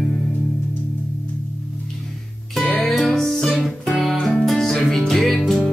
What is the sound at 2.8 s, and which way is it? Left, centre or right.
Music, centre.